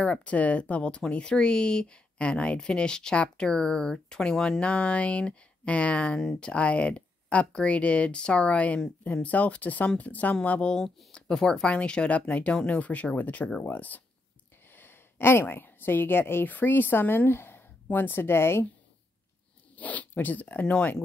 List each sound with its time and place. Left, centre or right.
0.0 s a woman's voice: centre; by 18.7 s left
19.7 s speech: left